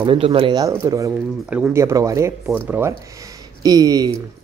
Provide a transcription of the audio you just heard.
Momento no le he dado, pero algún día probaré por probar. Y